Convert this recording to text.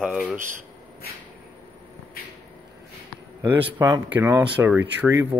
Hose. Now, this pump can also retrieve